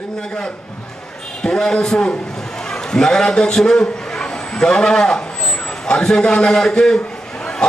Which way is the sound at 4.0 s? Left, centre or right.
Centre.